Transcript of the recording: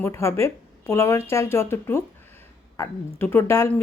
হবে। পোলাওয়ের চাল যতটুক আর দুটো ডাল।